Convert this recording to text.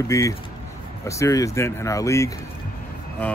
Be a serious dent in our league.